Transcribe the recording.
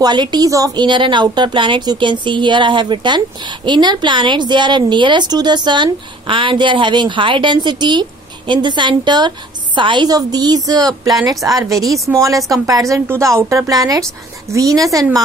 Qualities of inner and outer planets, you can see here I have written. Inner planets, they are nearest to the sun and they are having high density in the center. Size of these planets are very small as comparison to the outer planets. Venus and